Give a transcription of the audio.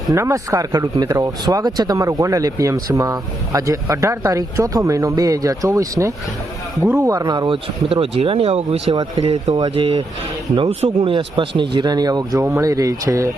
નમસ્કાર ખેડૂત મિત્રો, સ્વાગત છે તમારું ગોંડલ એપીએમસીમાં. આજે 18 તારીખ, ચોથો મહિનો 2024ને ગુરુવારના રોજ મિત્રો, જીરાની આવક વિશે વાત કરીએ તો આજે 900 ગુણી આસપાસની જીરાની આવક જોવા મળી રહી છે.